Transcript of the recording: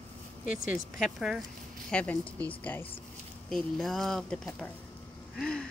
This is pepper heaven to these guys. They love the pepper.